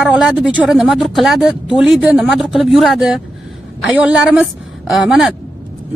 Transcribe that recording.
Oladi bechora, nimadir qiladi, to'laydi, nimadir qilib yuradi. Ayollarimiz mana.